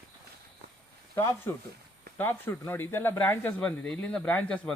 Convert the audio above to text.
Top shoot ನೋಡಿ, ಇದೆಲ್ಲ branches ಬಂದಿದೆ, ಇಲ್ಲಿಂದ ಬ್ರಾಂಚಸ್.